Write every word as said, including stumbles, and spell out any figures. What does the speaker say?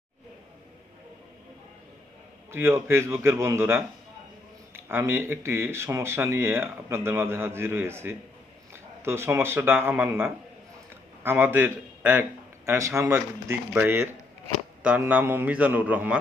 প্রিয় ফেসবুকের বন্ধুরা, আমি একটি সমস্যা নিয়ে আপনাদের মাঝে হাজির হয়েছি। তো সমস্যাটা আমার না, আমাদের এক সাংবাদিক ভাইয়ের, তার নাম মিজানুর রহমান।